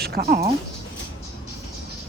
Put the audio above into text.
O.